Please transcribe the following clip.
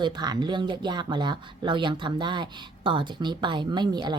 ยผ่านเรื่องยากๆมาแล้ว เรายังทำได้ ต่อจากนี้ไปไม่มีอะไร